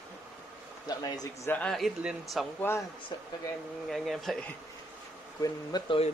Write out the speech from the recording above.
Dạo này dịch dã ít lên sóng quá, sợ các anh em lại quên mất tôi.